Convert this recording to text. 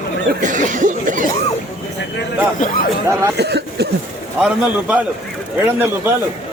600 రూపాయలు, 700 రూపాయలు.